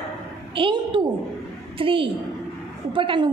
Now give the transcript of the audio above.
Into 3, ऊपर का।